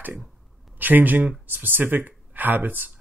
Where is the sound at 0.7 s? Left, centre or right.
Right.